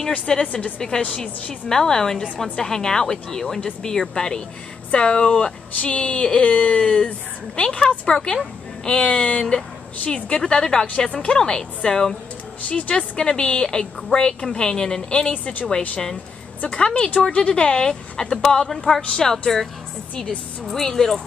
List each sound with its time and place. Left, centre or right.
0.3 s a woman's voice: left
12.6 s a woman's voice: left
15.3 s a woman's voice: left
16.6 s a woman's voice: left
20.8 s a woman's voice: centre